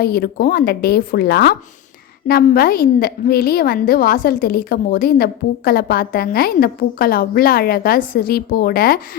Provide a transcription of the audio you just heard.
இருக்கும் அந்த டே ஃபுல்லாக. நம்ம இந்த வெளியே வந்து வாசல் தெளிக்கும் போது இந்த பூக்களை பார்த்தாங்க. இந்த பூக்கள் அவ்வளோ அழகாக சிரிப்போட.